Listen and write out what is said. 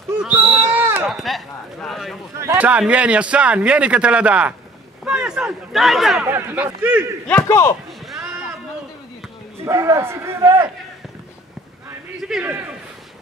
Hassan, vieni, Hassan, vieni che te la dà. Vai Hassan, dai! Jaco! Si vive, si vive! Si vive!